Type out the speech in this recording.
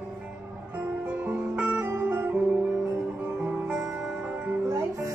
Life.